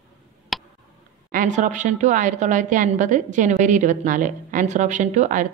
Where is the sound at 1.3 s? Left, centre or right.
Right.